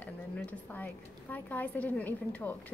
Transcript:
And then we're just like, bye guys. I didn't even talk to